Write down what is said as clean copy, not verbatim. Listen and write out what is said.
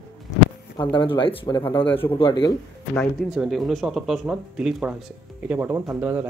Fundamental rights মানে fundamental ৰাইটছৰ কোনটো article 1970, 1978 চনত ডিলিট কৰা হৈছে। এতিয়া বৰ্তমান ফাণ্ডামেণ্টেল।